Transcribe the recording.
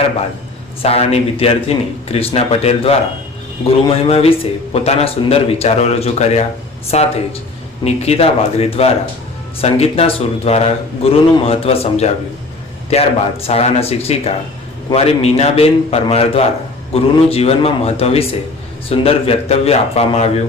ત્યારબાદ શાળાની વિદ્યાર્થીની ક્રિષ્ના પટેલ દ્વારા ગુરુ મહિમા વિશે પોતાના સુંદર વિચારો રજૂ કર્યા. સાથે જ નિકિતા વાઘરી દ્વારા સંગીતના સુર દ્વારા ગુરુનું મહત્વ સમજાવ્યું. ત્યારબાદ શાળાના શિક્ષિકા કુમારી મીનાબેન પરમાર દ્વારા ગુરુનું જીવનમાં મહત્વ વિશે સુંદર વક્તવ્ય આપવામાં આવ્યું.